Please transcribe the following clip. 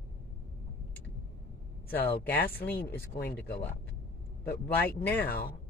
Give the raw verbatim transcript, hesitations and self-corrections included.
So gasoline is going to go up. But right now,